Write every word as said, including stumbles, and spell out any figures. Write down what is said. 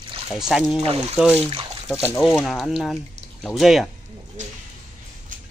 Cải xanh, rau mùng tơi, rau tần ô là ăn, ăn lẩu dê à?